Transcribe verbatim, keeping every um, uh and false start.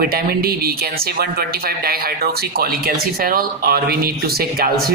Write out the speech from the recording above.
Vitamin D, we can say one twenty-five dihydroxycholecalciferol, or we need to say calciferol.